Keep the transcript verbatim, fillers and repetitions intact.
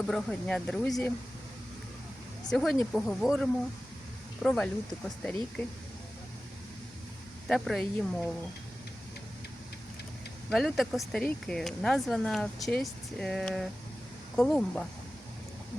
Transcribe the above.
Доброго дня, друзі! Сьогодні поговоримо про валюту Коста-Ріки та про її мову. Валюта Коста-Ріки названа в честь е, Колумба.